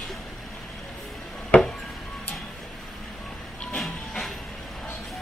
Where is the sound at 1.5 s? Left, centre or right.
Left.